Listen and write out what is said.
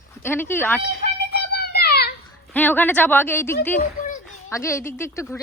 এখানে কি আট? হ্যাঁ, ওখানে যাবো, আগে এই দিক দিয়ে, আগে এই দিক দিয়ে একটু ঘুরে।